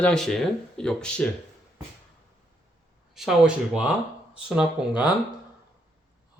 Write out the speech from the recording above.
화장실, 욕실, 샤워실과 수납 공간.